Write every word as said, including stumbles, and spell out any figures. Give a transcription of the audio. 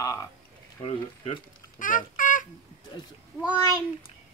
What is it? Good or bad? Lime.